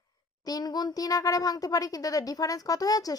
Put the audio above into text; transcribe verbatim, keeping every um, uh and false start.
তিন গুণ তিন আকারে ভাঙতে পারি, কিন্তু এদের ডিফারেন্স কত হয়েছে?